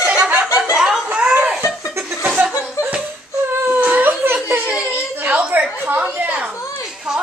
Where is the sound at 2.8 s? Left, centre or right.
Left.